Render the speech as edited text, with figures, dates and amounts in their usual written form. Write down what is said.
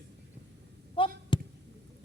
Up.